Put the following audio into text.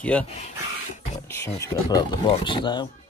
Here, which I'm just going to put up the box now.